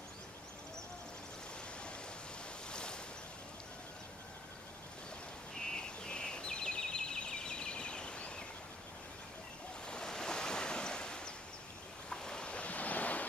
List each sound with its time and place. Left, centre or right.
2.7 s waves: centre
5.7 s bird: centre
9.8 s waves: centre; by 13.3 s left